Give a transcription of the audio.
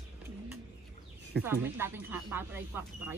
ស្វាមីដើរទាំងខាដើរប្តីគាត់ប្រៃ។